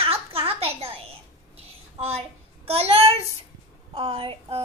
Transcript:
आप कहाँ पैदा हुए हैं और कलर्स और।